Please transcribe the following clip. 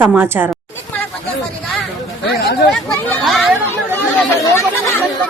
సమాచారం.